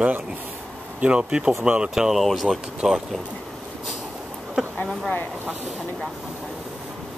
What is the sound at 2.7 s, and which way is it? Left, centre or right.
Speech, centre.